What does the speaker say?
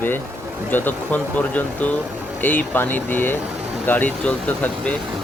যতক্ষণ পর্যন্ত এই পানি দিয়ে গাড়ি চলতে থাকবে।